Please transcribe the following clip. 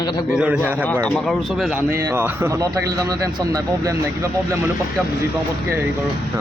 নিজৰ নিচিনাকে থাকিব পাৰিব। আমাক আৰু চবে জানে। আমাৰ লগত থাকিলে তাৰমানে টেনশ্যন নাই, প্ৰব্লেম নাই। কিবা প্ৰব্লেম হ'লে পটকৈ বুজি পাওঁ, পটকৈ হেৰি কৰোঁ।